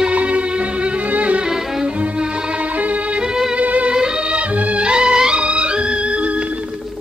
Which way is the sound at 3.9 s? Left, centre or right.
Centre.